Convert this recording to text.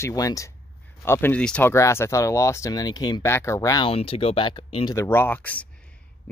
He went up into these tall grass. I thought I lost him. Then he came back around to go back into the rocks.